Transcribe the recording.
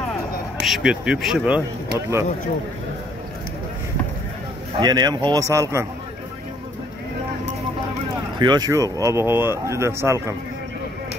Pishib ketdi-yu, pishib ha, otlar. Yana ham havo salqin. Quyosh yo'q, ob-havo juda salqin.